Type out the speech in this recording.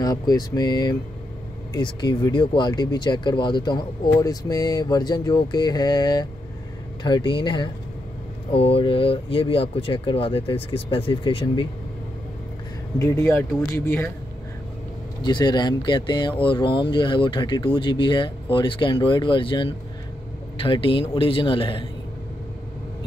आपको इसमें इसकी वीडियो क्वालिटी भी चेक करवा देता हूँ। और इसमें वर्जन जो कि है 13 है, और ये भी आपको चेक करवा देता है। इसकी स्पेसिफिकेशन भी DDR 2 GB है जिसे रैम कहते हैं, और रोम जो है वो 32 GB है, और इसका Android version 13 original है।